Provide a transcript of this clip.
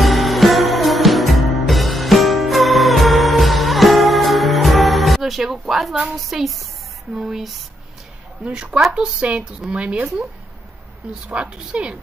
Eu chego quase lá nos 400, não é mesmo? Nos 400.